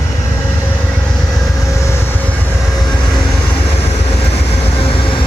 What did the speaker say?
(no speech)